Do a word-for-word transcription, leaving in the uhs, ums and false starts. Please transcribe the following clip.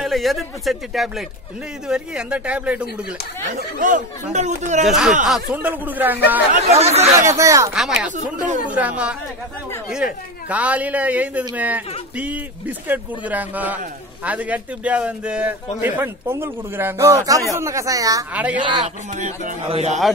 எதிர்ப்பு சக்தி டேப்லெட் இன்னும் இது வரைக்கும் எந்த டேப்லெட்டும் கொடுக்கல. சுண்டல் ஊத்துறாங்க, சுண்டல் குடுக்குறாங்க. ஆமாயா, சுண்டல் குடுக்குறாங்க. இது காலையில எழுந்ததுமே டீ பிஸ்கட் குடுக்குறாங்க. அதுக்கு அடுத்து இப்படியா வந்து டிஃபன் பொங்கல் குடுக்குறாங்க.